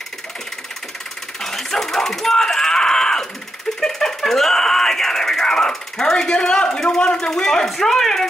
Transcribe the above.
Oh, that's the wrong one! Ah! Ah, I can't even grab him! Hurry, get it up! We don't want him to win! I'm trying.